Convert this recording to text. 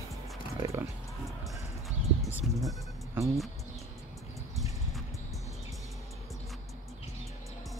ไปก่อน บิสมิลลาห์เอา